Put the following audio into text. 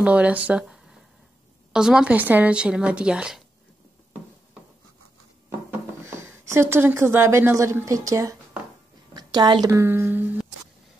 Orası. O zaman peşlerine düşelim, hadi gel. Siz oturun kızlar, ben alırım peki. Geldim.